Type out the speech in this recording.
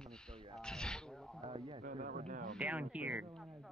Down here.